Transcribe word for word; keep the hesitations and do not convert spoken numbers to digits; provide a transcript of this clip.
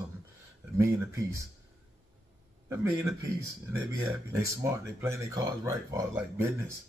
A million apiece. A million apiece, and they be happy. They smart. They playing their cards right for like business.